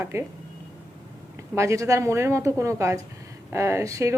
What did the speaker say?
থাকে বা যেটা তার মনের মতো কোনো কাজ, সেই।